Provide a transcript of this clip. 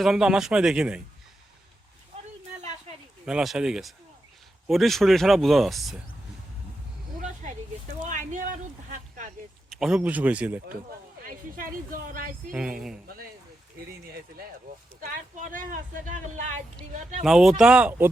আমি তো আনার সময় দেখি নাই, মেলা সারিয়ে গেছে। ওটির শরীর সারা বোঝা যাচ্ছে। পুরো সারি গেছে। ও আইনে আবার ও ধাক্কা গেছে। অসুখ বিসুখ হয়েছিল একটু। আইসি সারি জ্বর আইসি। হুম হুম তারপরে হচ্ছে লাইট লিবাতে। না, ওটা।